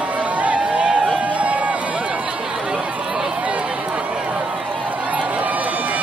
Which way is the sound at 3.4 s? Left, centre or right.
Right.